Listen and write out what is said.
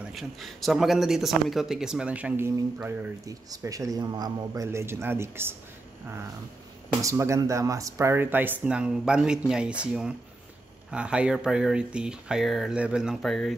Connection. So, ang maganda dito sa MikroTik is meron siyang gaming priority, especially yung mga Mobile Legend addicts. Mas maganda, mas prioritized ng bandwidth niya is yung higher priority, higher level ng priority.